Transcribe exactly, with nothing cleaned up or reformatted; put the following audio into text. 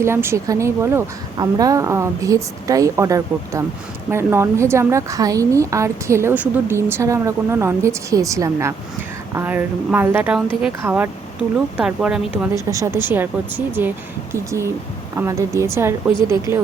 সেখানেই বলো আমরা ভেজটাই অর্ডার করতাম, মানে ননভেজ আমরা খাইনি, আর খেলেও শুধু ডিম ছাড়া আমরা কোনো ননভেজ খেয়েছিলাম না। আর মালদা টাউন থেকে খাবার তুলুক, তারপর আমি তোমাদের সাথে শেয়ার করছি যে কী কী আমাদের দিয়েছে। আর ওই যে দেখলে।